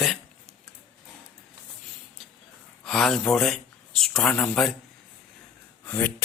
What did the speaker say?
All board strong number.